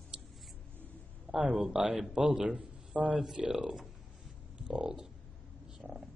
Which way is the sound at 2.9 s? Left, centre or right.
Right.